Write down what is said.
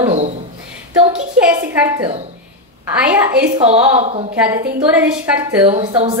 Novo. Então, o que que é esse cartão? Aí eles colocam que a detentora deste cartão está usando